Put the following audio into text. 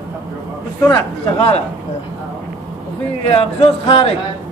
بستونات شغالة، وفي اكزوز خارج.